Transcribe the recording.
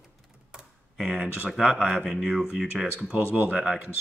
And just like that, I have a new Vue.js composable that I can